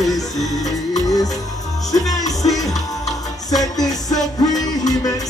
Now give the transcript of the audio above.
Should I see? Said disagreements.